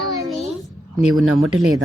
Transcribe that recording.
నీవు నమ్ముటలేదా?